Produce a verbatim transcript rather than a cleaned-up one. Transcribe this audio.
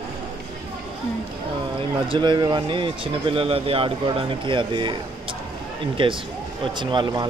ఈ మధ్యలో ఇవన్నీ చిన్నపిల్లలు అది ఆడుకోవడానికి, అది ఇన్ కేస్ వచ్చిన వాళ్ళు మా.